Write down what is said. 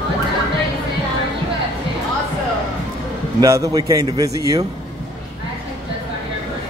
Nothing. We came to visit you.